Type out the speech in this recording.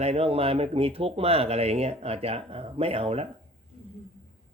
อะไรมากมายมันมีทุกข์มากอะไรอย่างเงี้ยอาจจะไม่เอาละ